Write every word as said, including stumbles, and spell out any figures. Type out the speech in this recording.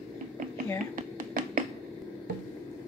Here.